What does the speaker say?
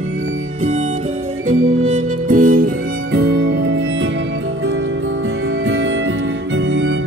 (no speech)